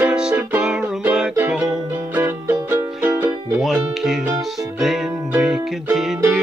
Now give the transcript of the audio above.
Just to borrow my comb. One kiss, then we continue.